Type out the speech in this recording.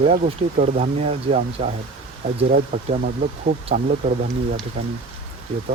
सगळ्या गोष्टी कडधान्य जे आमचे आहेत, या जिरायत पट्ट्यामधलं खूप चांगलं कडधान्य या ठिकाणी येतं.